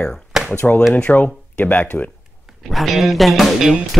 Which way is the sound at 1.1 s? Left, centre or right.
Left.